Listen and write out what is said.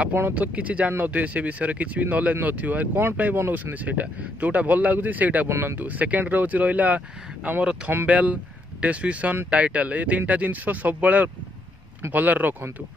ଆପଣ ତ କିଛି ଜାଣିନଥିବେ ସେ ବିଷୟରେ, କିଛି ବି ନଲେଜ୍ ନଥିବ, କ'ଣ ପାଇଁ ବନାଉଛନ୍ତି ସେଇଟା? ଯେଉଁଟା ଭଲ ଲାଗୁଛି ସେଇଟା ବନାନ୍ତୁ। ସେକେଣ୍ଡରେ ହେଉଛି ରହିଲା ଆମର thumbnail, description, title. ଏ ତିନିଟା ଜିନିଷ ସବୁବେଳେ ଭଲରେ ରଖନ୍ତୁ।